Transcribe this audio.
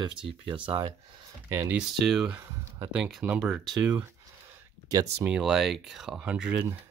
50 psi. And these two, I think number 2 gets me like 100.